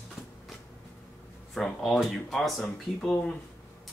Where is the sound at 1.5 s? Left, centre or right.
Centre.